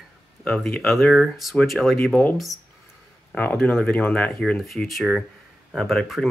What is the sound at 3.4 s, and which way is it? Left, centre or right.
Speech, left.